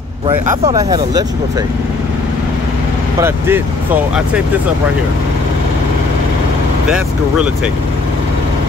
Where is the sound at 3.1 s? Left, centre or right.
Right.